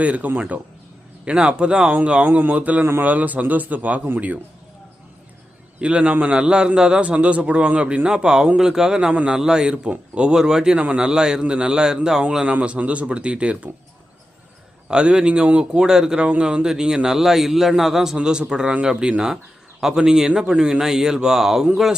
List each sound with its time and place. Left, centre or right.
0.0 s a man's voice: right
2.3 s a man's voice: right
5.8 s a man's voice: right
12.5 s a man's voice: right
14.8 s a man's voice: centre
15.8 s a man's voice: centre